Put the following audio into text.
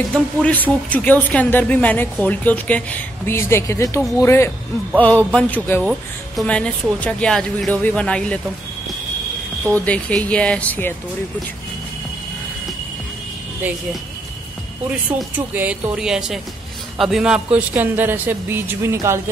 एकदम पूरी सूख चुकी है। उसके अंदर भी मैंने खोल के उसके बीज देखे थे तो पूरे बन चुके हैं वो। तो मैंने सोचा कि आज वीडियो भी बना ही लेता हूँ। तो देखिए ये ऐसी है तोरी कुछ, देखिए पूरी सूख चुकी है ये तोरी ऐसे। अभी मैं आपको इसके अंदर ऐसे बीज भी निकाल के।